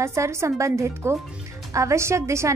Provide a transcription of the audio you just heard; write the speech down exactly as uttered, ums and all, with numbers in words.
सर्व संबंधित को आवश्यक दिशा।